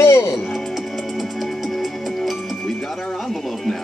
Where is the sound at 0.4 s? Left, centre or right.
Centre.